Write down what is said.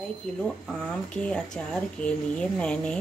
2.5 kilo आम के अचार के लिए मैंने।